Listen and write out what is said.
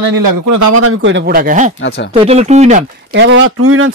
লাগবে, কোনো দামাদামি করি না প্রোডাক্টে। হ্যাঁ, আচ্ছা। তো এটা হলো 2 in 1। এবার 2 in 1।